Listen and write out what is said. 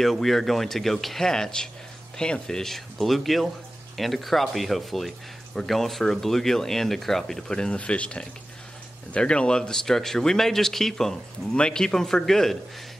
We are going to go catch panfish, bluegill, and a crappie, hopefully. We're going for a bluegill and a crappie to put in the fish tank. And they're gonna love the structure. We may just keep them. We may keep them for good.